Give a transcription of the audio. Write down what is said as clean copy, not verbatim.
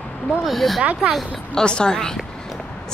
Mom, your backpack is Oh, sorry.